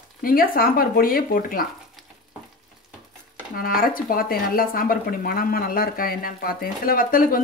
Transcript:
நீங்கள் சாம்பார் பொடியே போட்டுக்கலாம். நான் அரைச்சி பார்த்தேன், நல்லா சாம்பார் பொடி மணமாக நல்லா இருக்கா என்னன்னு பார்த்தேன். சில வத்தலுக்கு